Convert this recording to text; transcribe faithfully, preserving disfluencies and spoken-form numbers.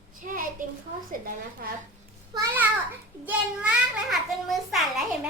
แช่ไอติมข้อเสร็จแล้วนะครับ เพราะเราเย็นมากเลยค่ะจนมือสั่นแล้วเห็นไหม